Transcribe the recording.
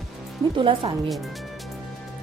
मी तुला सांगेन.